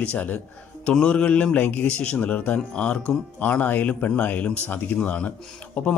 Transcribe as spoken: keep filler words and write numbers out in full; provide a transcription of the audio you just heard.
തൊണ്ണൂറുകളിലും ലൈംഗിക ശേഷി നിലനിർത്താൻ ആർക്കും ആണായാലും പെണ്ണായാലും സാധിക്കുന്നതാണ്. ഒപ്പം.